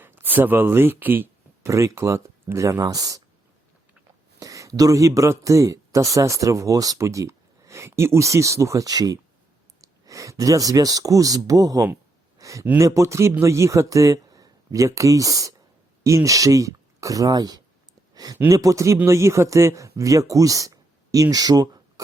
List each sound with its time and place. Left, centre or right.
0.0 s speech: right
1.6 s speech: right
4.4 s speech: right
12.4 s a sound: right
12.7 s speech: right
18.1 s a sound: right
18.4 s speech: right